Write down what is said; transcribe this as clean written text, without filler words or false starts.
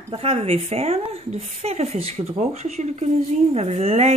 Dan gaan we weer verder. De verf is gedroogd, zoals jullie kunnen zien. We hebben